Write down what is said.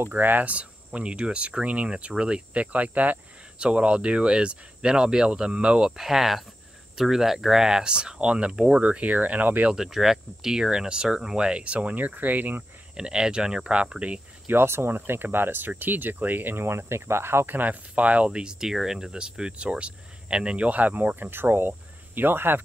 Grass when you do a screening that's really thick like that. So what I'll do is then I'll be able to mow a path through that grass on the border here, and I'll be able to direct deer in a certain way. So when you're creating an edge on your property, you also want to think about it strategically, and you want to think about how can I file these deer into this food source, and then you'll have more control. You don't have